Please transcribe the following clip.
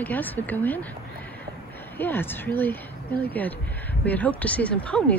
I guess, would go in. Yeah, it's really, really good. We had hoped to see some ponies.